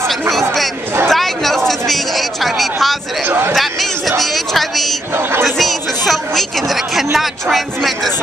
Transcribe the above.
Who's been diagnosed as being HIV positive. That means that the HIV disease is so weakened that it cannot transmit to